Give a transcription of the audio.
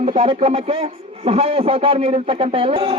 ಒಂದು ಕಾರ್ಯಕ್ರಮಕ್ಕೆ ಸಹಾಯ ಸಹಕಾರ ನೀಡಿರ್ತಕ್ಕಂಥ ಎಲ್ಲ.